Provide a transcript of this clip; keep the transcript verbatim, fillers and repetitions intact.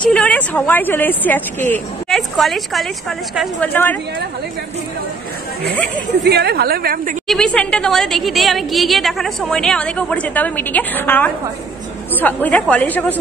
ছিল রে, সবাই চলে এসেছে আজকে। College college college college বলতে পারো। ভালো টিভি সেন্টার তোমাদের দেখিয়ে দিই, আমি গিয়ে গিয়ে দেখানোর সময় নেই, আমাদেরকে উপরে যেতে হবে মিটিং এ। আমার ওই দেখ কলেজটা।